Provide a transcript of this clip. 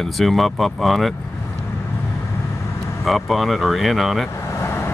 Zoom up on it, or in on it.